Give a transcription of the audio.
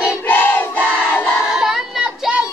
Praise the Lord.